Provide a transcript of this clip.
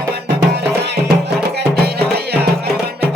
మండపాలు. కట్టినవయ్యా.